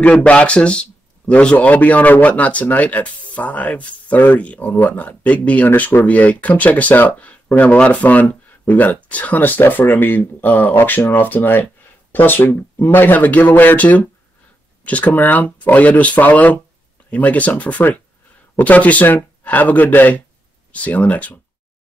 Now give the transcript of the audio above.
Good boxes. Those will all be on our Whatnot tonight at 5:30 on Whatnot. BigB underscore VA. Come check us out. We're going to have a lot of fun. We've got a ton of stuff we're going to be auctioning off tonight. Plus, we might have a giveaway or two. Just come around. All you got to do is follow. You might get something for free. We'll talk to you soon. Have a good day. See you on the next one.